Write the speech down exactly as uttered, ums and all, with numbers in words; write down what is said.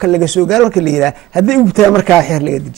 Laga soo gaaro marka la yidhaha, hadday ugubtahay markaa xeer laga dejiyo.